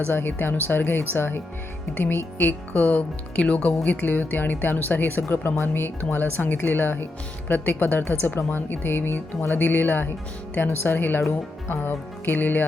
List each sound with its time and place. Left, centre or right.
0.1 s speech: left